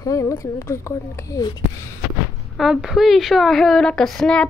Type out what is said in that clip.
I ain't looking, I'm just guarding the cage. I'm pretty sure I heard like a snap.